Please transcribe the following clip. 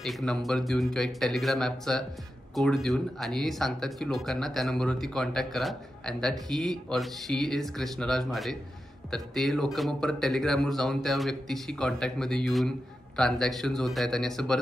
एक नंबर देऊन किंवा एक टेलिग्राम ॲपचा कोड देऊन आणि सांगतात की लोकांना त्या नंबरवरती कॉन्टॅक्ट करा and that he or she is Krishnaraj Mhade. तर ते लोक मग परत टेलिग्रामवर जाऊन त्या व्यक्तीशी कॉन्टॅक्टमध्ये येऊन ट्रान्झॅक्शन्स होत आहेत आणि असं बरंच.